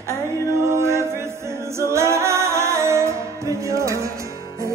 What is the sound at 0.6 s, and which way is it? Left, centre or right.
A capella, right.